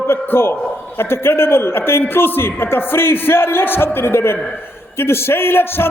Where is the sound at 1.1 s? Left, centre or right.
Left.